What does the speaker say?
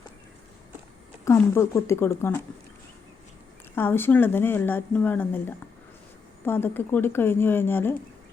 കമ്പ് കുത്തി കൊടുക്കണം. ആവശ്യമുള്ളതിന്, എല്ലാറ്റിനും വേണമെന്നില്ല. അപ്പോൾ അതൊക്കെ കൂടി കഴിഞ്ഞ് കഴിഞ്ഞാൽ.